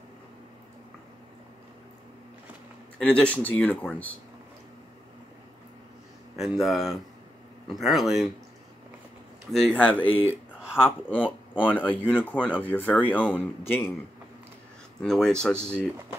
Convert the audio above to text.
In addition to unicorns. And apparently they have a hop on a unicorn of your very own game. And the way it starts is you